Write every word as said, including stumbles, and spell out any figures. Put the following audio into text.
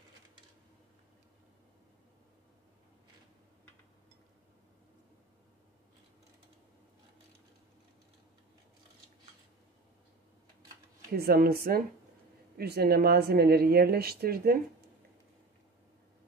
Pizzamızın üzerine malzemeleri yerleştirdim.